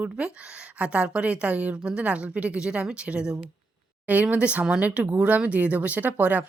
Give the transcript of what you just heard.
উঠবে। আর তারপরে এর মধ্যে নারকেল পিঠে কিছুটা আমি ছেড়ে দেবো। এর মধ্যে সামান্য একটু গুড় আমি দিয়ে দেবো, সেটা পরে।